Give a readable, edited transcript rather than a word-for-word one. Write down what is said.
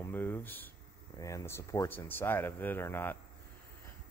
Moves, and the supports inside of it are not.